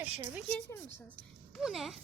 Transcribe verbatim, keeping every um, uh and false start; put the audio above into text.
Arkadaşlar, bir gelir misiniz? Bu ne?